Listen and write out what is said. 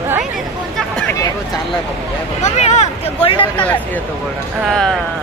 कोणता कंपनी? चाललाय बघ. मम्मी हो, ते गोल्डन कलर. येतो गोल्डन. हा.